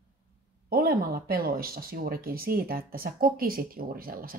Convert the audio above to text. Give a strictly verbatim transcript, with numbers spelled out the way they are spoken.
Olemalla peloissasi juurikin siitä, että sä kokisit juuri sellaisen.